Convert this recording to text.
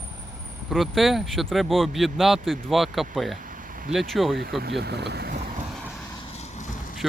Про те, що треба об'єднати два КП. Для чого їх об'єднувати?